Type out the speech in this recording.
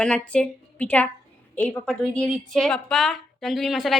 বানাচ্ছে পিঠা। এই পাপা দই দিয়ে দিচ্ছে, পাপ্পা তন্দুরি মশলা।